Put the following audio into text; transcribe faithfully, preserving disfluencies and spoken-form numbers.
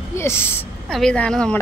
Yes, അപ്പോൾ ഇതാണ് നമ്മുടെ.